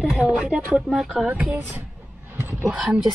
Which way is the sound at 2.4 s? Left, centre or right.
Right.